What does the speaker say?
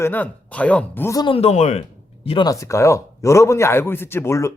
과연 무슨 운동을 일어났을까요? 여러분이 알고 있을지